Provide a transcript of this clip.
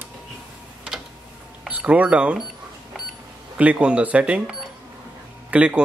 Scroll down, click on the setting, click on